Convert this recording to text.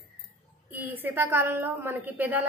ఈ శీతాకాలంలో మనకి పెదాల